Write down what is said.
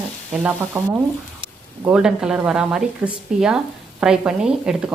எல்லா பக்கமும் golden colour வரா மாதிரி கிறிஸ்பியாக ஃப்ரை பண்ணி எடுத்துக்கோங்க.